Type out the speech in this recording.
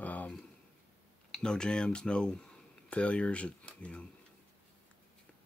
No jams, no failures. You know,